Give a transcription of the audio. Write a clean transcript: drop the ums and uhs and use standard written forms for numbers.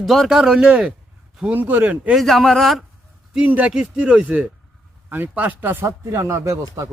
দরকার হইলে ফোন করেন। এই যে আমার আর 3টা কিস্তি রয়েছে, আমি 5টা ছাত্রী আনার ব্যবস্থা।